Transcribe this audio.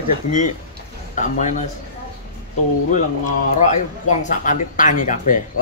Bengi tak main, Mas. Turu lang ngorok wong sak panti tangi kabeh.